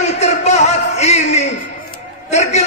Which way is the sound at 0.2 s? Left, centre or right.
Left.